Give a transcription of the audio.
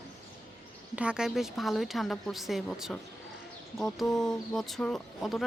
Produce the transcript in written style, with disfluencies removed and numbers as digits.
ঢাকায় বেশ ভালোই ঠান্ডা পড়ছে এবছর। গত বছর অতটা।